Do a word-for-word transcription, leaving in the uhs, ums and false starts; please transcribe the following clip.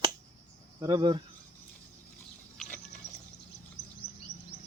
બરાબર.